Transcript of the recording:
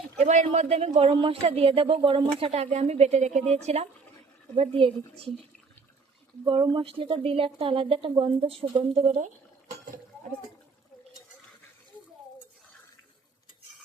এবার এর মধ্যে আমি গরম মশলা দিয়ে দেবো। গরম মশলাটা আগে আমি বেটে রেখে দিয়েছিলাম, এবার দিয়ে দিচ্ছি। গরম মশলাটা দিলে একটা আলাদা একটা গন্ধ সুগন্ধ বেরোয়। আর।